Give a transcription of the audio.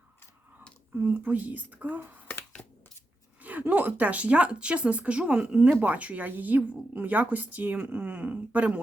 Поїздка. Ну, теж, я чесно скажу вам, не бачу я її в якості переможця.